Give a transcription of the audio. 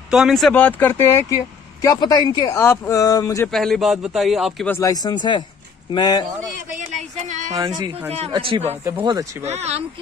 तो हम इनसे बात करते हैं कि क्या पता इनके, आप मुझे पहली बात बताइए, आपके पास लाइसेंस है? मैं हाँ जी, हाँ जी, अच्छी बात है, बहुत अच्छी बात है।